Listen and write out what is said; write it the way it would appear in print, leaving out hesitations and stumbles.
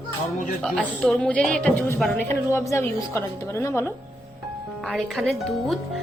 আচ্ছা, তরমুজেরই একটা জুস বানানো, এখানে রুহ আফজাও ইউজ করা যেতে পারে না বলো। আর এখানে দুধ।